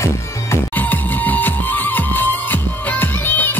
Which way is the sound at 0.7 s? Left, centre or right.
Left.